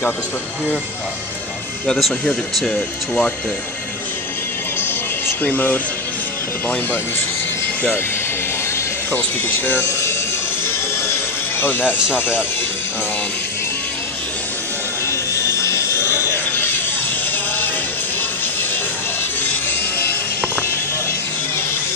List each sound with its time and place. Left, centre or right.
2.2 s speech: left
4.7 s music: left
5.4 s speech: left
9.1 s speech: left
9.8 s a sound: left
10.6 s music: left
12.2 s speech: left
15.0 s a sound: left
16.5 s a sound: left
18.4 s music: left